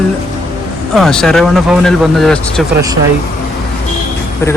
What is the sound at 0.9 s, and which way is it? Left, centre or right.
Speech, centre.